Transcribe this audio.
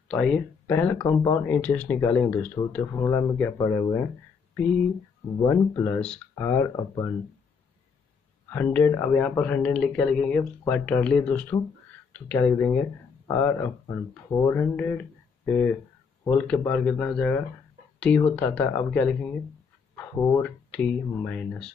तो आइए पहला कंपाउंड इंटरेस्ट निकालेंगे दोस्तों। तो फॉर्मूला में क्या पड़ा हुआ है, P1 plus R upon 100। अब यहाँ पर 100 लिख क्या लिखेंगे, क्वार्टरली दोस्तों, तो क्या लिख देंगे R अपन 400 होल के पार कितना हो जाएगा, टी होता था, अब क्या लिखेंगे 4t minus.